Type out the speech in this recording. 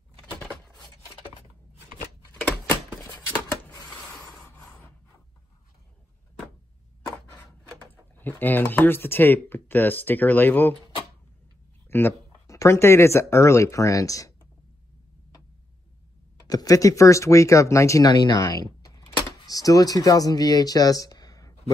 And here's the tape with the sticker label. And the print date is an early print. The 51st week of 1999. Still a 2000 VHS.